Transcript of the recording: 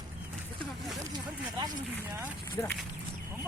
பெருசுங்க, பெருசுங்க, dragon.